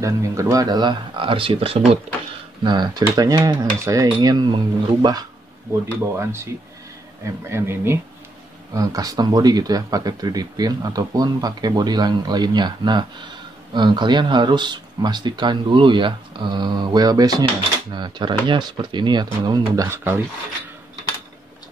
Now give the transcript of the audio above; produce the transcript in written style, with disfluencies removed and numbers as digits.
Dan yang kedua adalah RC tersebut. Nah, ceritanya saya ingin merubah bodi bawaan si MN ini, custom body gitu ya, pakai 3D print ataupun pakai bodi lainnya. Nah, kalian harus pastikan dulu ya wheelbase-nya. Nah, caranya seperti ini ya teman-teman, mudah sekali.